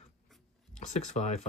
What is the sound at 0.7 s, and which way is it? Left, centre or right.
Speech, left.